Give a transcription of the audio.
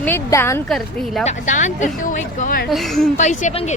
मी दान करते हिला. दान करते. ओ my God, पैसे पण घेते.